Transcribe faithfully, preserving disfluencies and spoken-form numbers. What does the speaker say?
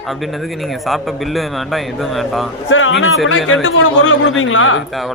அப்படின்னதுக்கு நீங்கள் சாப்பிட்ட பில்லு வேண்டாம், எதுவும் வேண்டாம். மீன் சரி, ஆனா அப்படின்னா கெட்டு போன பொருளை கொடுப்பீங்களா? எதுக்கு தேவை?